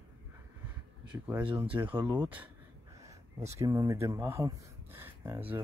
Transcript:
Das ist quasi unser Echolot. Was können wir mit dem machen? Also.